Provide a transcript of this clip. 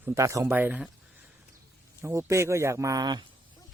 คุณตาทองใบนะฮะ น้องปูเป้ก็อยากมา